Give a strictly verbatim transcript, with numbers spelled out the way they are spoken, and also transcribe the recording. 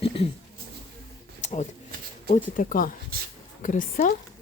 От, от така краса.